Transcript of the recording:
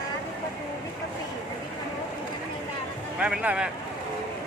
พริกปลาทูพริกกะปิพริกนรกมีทั้งแมงดา แม่เป็นไรแม่